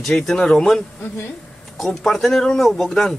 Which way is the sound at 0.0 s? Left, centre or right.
Centre.